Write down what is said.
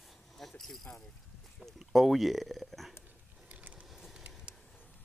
That's a 2-pounder for sure. Oh yeah.